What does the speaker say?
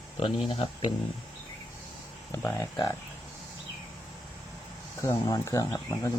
ตัวนี้นะครับเป็น ระบายอากาศ เครื่องน้ำมันเครื่องครับ มันก็จะ